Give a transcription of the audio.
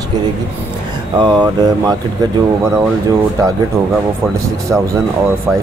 करेगी और मार्केट का जो ओवरऑल जो टारगेट होगा वो 46,000 और 5।